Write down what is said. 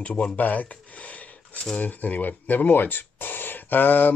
Into one bag. So anyway, never mind.